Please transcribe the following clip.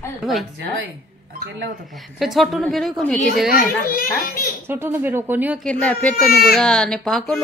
भाई। अकेला हो तो। फिर छोटू ने बेरो ही कोनी होती देवे। छोटू ने बेरो कोनी अकेला है, फिर तो नहीं बोला ने पाको।